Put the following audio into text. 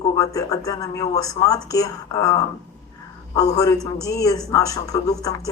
Аденоміоз матки, алгоритм дії з нашим продуктом.